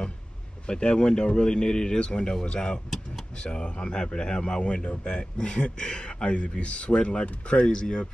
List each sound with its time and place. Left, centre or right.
0.7 s speech: centre